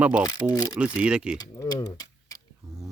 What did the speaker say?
มาบอกปู่ฤาษีตะกี้ เออ